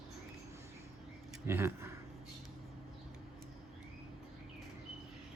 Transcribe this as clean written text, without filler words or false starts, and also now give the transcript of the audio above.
นี่ฮะ